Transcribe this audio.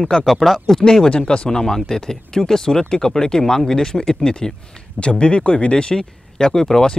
का कपड़ा उतने ही वजन का सोना मांगते थे, क्योंकि सूरत के कपड़े की मांग विदेश में इतनी थी। जब भी कोई विदेशी या कोई प्रवासी।